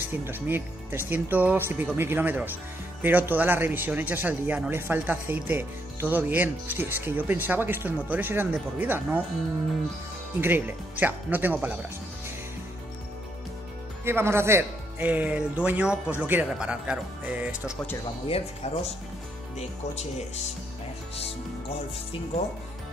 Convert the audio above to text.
300.000, 300 y pico mil kilómetros, pero toda la revisión hechas al día, no le falta aceite, todo bien. Hostia, es que yo pensaba que estos motores eran de por vida, no. Increíble, o sea, no tengo palabras. ¿Qué vamos a hacer? El dueño pues lo quiere reparar, claro. Estos coches van muy bien, fijaros, de coches, es un Golf 5.